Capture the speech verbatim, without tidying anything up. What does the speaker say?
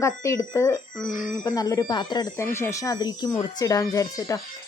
കത്തി എടുത്ത് ഇപ്പം നല്ലൊരു പാത്രം എടുത്തതിന് ശേഷം അതിലേക്ക് മുറിച്ചിടാൻ വിചാരിച്ചിട്ടോ.